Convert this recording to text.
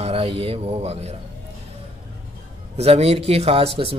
ये वो वगैरह। ज़मीर की ख़ास किस्म।